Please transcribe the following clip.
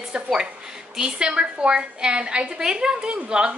It's the 4th, December 4th, and I debated on doing Vlogmas.